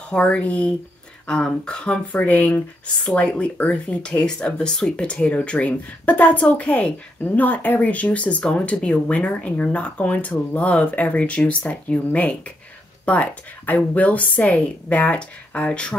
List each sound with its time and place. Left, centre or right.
0.1 s speech: centre
3.0 s speech: centre